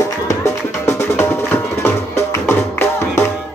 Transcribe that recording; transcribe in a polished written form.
(no speech)